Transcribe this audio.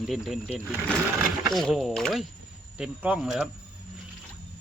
ดิ้นดิ้นดิ้นดิ้น โอ้โห เต็มกล้องเลยครับ